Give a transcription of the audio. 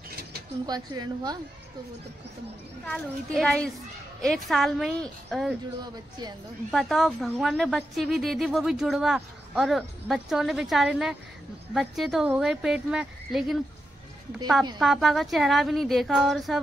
उनको एक्सीडेंट हुआ तो वो तब खत्म हो गया। साल हुई थी गाइस, एक साल में ही जुड़वा बच्चे हैं दो। बताओ, भगवान ने बच्चे भी दे दी, वो भी जुड़वा। और बच्चों ने बेचारे ने, बच्चे तो हो गए पेट में, लेकिन पापा का चेहरा भी नहीं देखा और सब।